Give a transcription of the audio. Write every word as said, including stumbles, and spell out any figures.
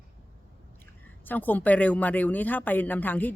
ช่างคมไปเร็วมาเร็วนี้ถ้าไปนำทางที่